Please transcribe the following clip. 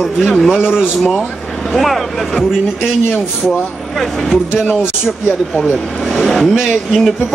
Malheureusement, pour une énième fois, pour dénoncer qu'il y a des problèmes. Mais il ne peut pas.